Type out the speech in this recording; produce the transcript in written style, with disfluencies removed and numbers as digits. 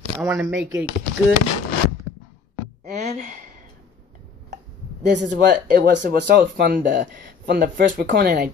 I want to make it good. And this is what it was the result from the first recording I